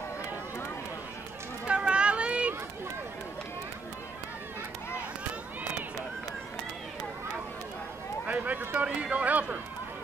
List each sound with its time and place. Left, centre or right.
1.7 s run: centre
5.6 s run: right
8.3 s run: right
8.8 s speech: right